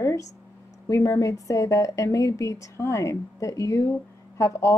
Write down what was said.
We mermaids say that it may be time that you have all.